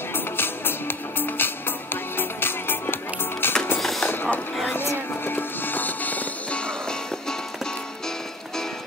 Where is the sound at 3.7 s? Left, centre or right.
Centre.